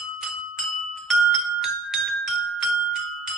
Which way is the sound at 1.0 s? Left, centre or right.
Centre.